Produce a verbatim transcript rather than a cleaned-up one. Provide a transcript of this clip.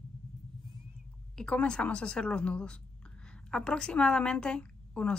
Y comenzamos a hacer los nudos. Aproximadamente unos